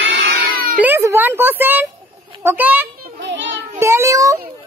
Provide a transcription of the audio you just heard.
Please one question, okay? Tell you.